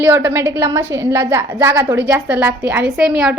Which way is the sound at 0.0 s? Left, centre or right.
Centre.